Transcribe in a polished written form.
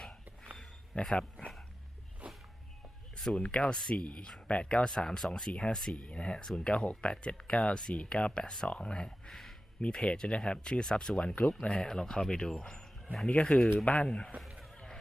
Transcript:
นะครับ 0948932454 นะฮะ 0968794982 นะฮะ มีเพจด้วยนะครับ ชื่อซับสุวรรณกรุ๊ปนะฮะ ลองเข้าไปดูนะนี่ก็คือบ้าน